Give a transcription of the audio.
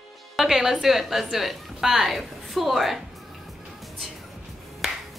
Okay, let's do it. Let's do it. 5, 4, 2.